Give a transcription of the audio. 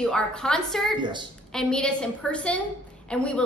Our concert. Yes. And meet us in person, and we will